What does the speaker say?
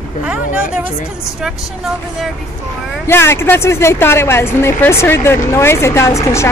I don't know, there was construction over there before. Yeah, 'cause that's what they thought it was. When they first heard the noise, they thought it was construction.